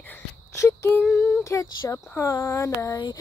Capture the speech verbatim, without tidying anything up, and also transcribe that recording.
Chicken ketchup honey.